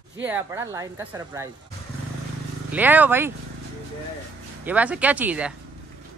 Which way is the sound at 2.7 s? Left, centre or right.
Centre.